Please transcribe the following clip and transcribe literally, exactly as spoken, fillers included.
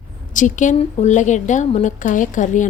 Chicken ఉల్లగడ్డ మునక్కాయ curry.